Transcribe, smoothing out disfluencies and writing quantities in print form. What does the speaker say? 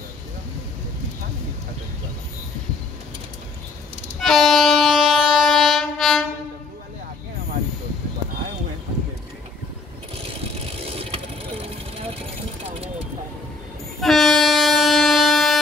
फिर हम लोग दिखा नहीं छतरी वाला। BMW वाले आते हैं हमारी सोच से बनाए हुए हैं।